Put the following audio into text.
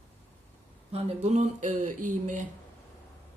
Hani bunun 20.